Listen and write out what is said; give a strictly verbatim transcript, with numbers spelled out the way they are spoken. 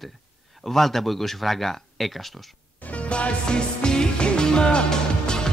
Βάλτε από είκοσι φράγκα έκαστος. Βάζει στοίχημα.